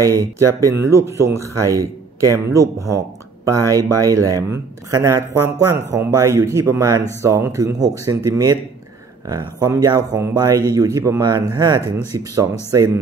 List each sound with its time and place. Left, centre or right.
0.0 s speech: centre
4.0 s speech: centre